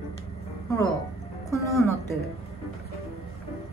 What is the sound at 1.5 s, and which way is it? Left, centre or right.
Music, centre.